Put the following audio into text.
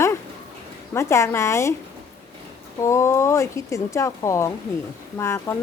มาจากไหน โอ้ย คิดถึงเจ้าของนี่ มาก็